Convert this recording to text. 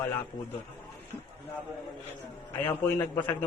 Wala po doon. Ayan po yung nagbasag ng